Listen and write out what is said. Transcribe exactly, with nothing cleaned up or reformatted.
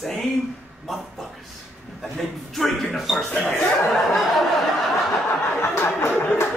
Same motherfuckers that made me drink in the first place.